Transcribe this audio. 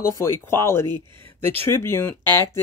For equality, the Tribune acted.